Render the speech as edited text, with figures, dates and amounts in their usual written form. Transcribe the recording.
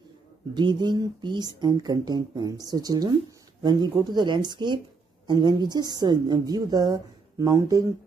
Breathing peace and contentment. So children, when we go to the landscape and when we just view the mountain